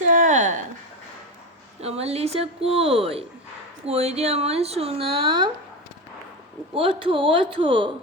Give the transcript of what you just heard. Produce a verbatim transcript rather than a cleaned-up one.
আমার লিসা কই কই রে আমার সোনা? ওঠো ওঠো।